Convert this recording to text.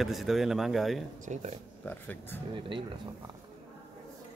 Si está bien la manga ahí. Sí, está bien. Perfecto. Yo voy a pedir el brazo.